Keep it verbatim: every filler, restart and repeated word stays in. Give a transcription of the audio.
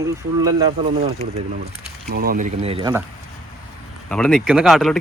Full എല്ലാ സ്ഥലവും ഒന്ന് കാണിച്ചു കൊടുത്തേക്ക്. നമ്മുടെ നമ്മൾ വന്നിരിക്കുന്ന ഏരിയ കണ്ടാ, നമ്മൾ നിൽക്കുന്ന കാട്ടിലോട്ട്.